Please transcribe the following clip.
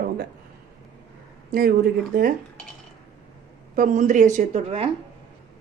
நெய் உருகிடுது. இப்போ முந்திரியை சேர்த்துடுறேன்.